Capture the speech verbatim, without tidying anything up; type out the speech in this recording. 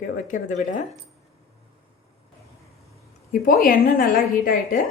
வைக்கிறத விட. இப்போது எண்ணெய் நல்லா ஹீட் ஆகிட்டு.